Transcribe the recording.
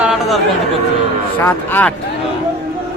8,000 পর্যন্ত করছে। 7-8।